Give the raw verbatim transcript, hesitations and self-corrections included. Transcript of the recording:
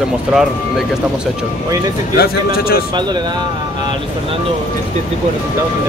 Demostrar de qué estamos hechos. Oye, en ese sentido, Gracias, muchachos. ¿Qué tanto respaldo le da a, a Luis Fernando este tipo de resultados?